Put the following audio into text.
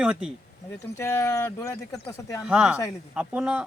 होती. म्हणजे तुमच्या डोळ्यात देखत तसं ते दिसायला ते. आपण.